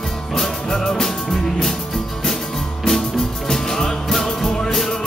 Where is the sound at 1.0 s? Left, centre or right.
Centre.